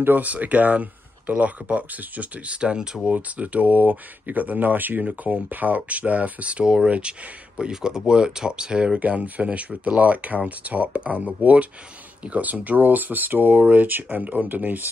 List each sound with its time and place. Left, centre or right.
0.0 s speech: right
9.0 s speech: right